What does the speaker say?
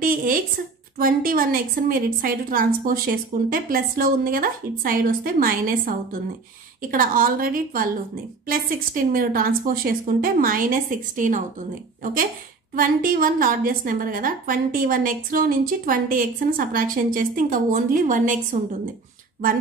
X 21x మీరు ఇటు side transpose చేసుకుంటే ప్లస్లో ఉంది కదా, ఇటు సైడ్ వస్తే మైనస్ అవుతుంది. ఇక్కడ ఆల్రెడీ 12 ఉంది, ప్లస్ 16 మీరు ట్రాన్స్పోజ్ చేసుకుంటే మైనస్ 16 అవుతుంది. Okay, 21 largest number కదా, 21xలో నుంచి 20xని సబ్ట్రాక్షన్ చేస్తే ఇంకా ఓన్లీ 1x ఉంటుంది. 1.